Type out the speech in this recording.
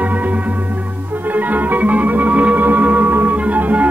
(no speech)